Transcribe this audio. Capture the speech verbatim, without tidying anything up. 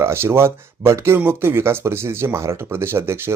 आशीर्वाद, भटके विमुक्त विकास परिषदेचे महाराष्ट्र प्रदेशाध्यक्ष.